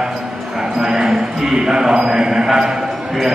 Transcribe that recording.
กลับมายังที่รับรองเดิมนะครับเพื่อ